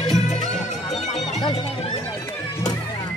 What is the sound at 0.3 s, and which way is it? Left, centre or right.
Music, left.